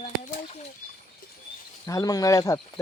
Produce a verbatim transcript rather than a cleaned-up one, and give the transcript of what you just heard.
घाल मग नळ्यात हात.